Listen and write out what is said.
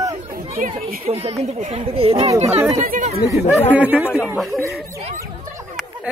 উত্তম sir কিন্তু প্রথম থেকে এ ছিল, ভালো।